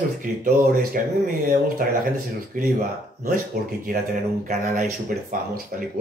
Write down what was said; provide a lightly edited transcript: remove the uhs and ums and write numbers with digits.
Suscriptores, que a mí me gusta que la gente se suscriba, no es porque quiera tener un canal ahí súper famoso, tal y cual.